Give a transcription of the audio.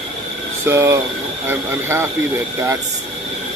So I'm happy that that's